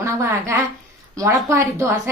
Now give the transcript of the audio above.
உணவாக முளைப்பாரி தோசை.